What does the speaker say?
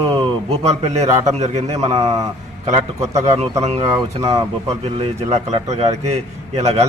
భూపాలపల్లి రావటం జరిగింది. మన కలెక్టర్ కొత్తగా నూతనంగా వచ్చిన భూపాలపల్లి జిల్లా కలెక్టర్ గారికి ఇలా.